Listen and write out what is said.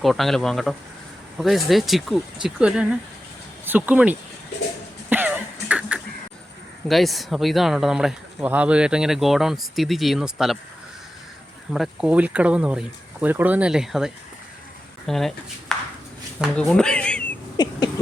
കോട്ടാങ്ങൽ പോകാം കേട്ടോ. ഓക്കെ, ഇതേ ചിക്കു, ചിക്കു അല്ല തന്നെ സുക്കുമണി ഗൈസ്. അപ്പോൾ ഇതാണ് കേട്ടോ നമ്മുടെ വഹാബ് കേറ്ററിങ്ങിന്റെ ഗോഡൗൺ സ്ഥിതി ചെയ്യുന്ന സ്ഥലം. നമ്മുടെ കോവിൽക്കടവ് എന്ന് പറയും. കോവിൽക്കടവ് തന്നെയല്ലേ? അതെ. അങ്ങനെ നമുക്ക് കൊണ്ട്.